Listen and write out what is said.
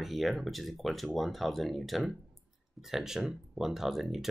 Here, which is equal to 1000 Newton, tension 1000 Newton.